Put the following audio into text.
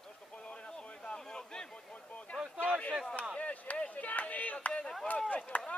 Jožko, poď hore na svoje tam, poď, poď, poď, poď. Stoj, 16! Ešte, poď, Peťo.